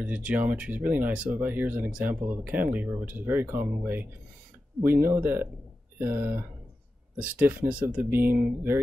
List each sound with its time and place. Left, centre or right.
0.0 s speech: centre
7.2 s speech: centre